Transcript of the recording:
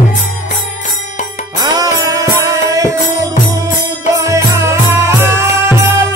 Guru Dayal.